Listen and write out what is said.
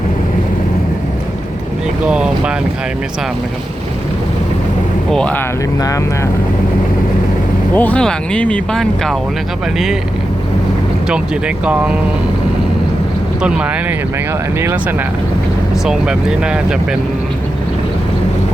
นี่ก็บ้านใครไม่ทราบนะครับ โอ้อ่าริมน้ำนะฮะ โอ้ข้างหลังนี่มีบ้านเก่านะครับ อันนี้ จมอยู่ในกอง ต้นไม้เลยเห็นไหมครับ อันนี้ลักษณะ ทรงแบบนี้น่าจะเป็น